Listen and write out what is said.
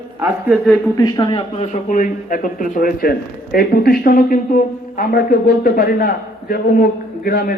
আজকে যে প্রতিষ্ঠানে আপনারা সকলেই একত্রিত হয়েছেন, এই প্রতিষ্ঠানও কিন্তু আমরা কেউ বলতে পারি না যে অমুক গ্রামের।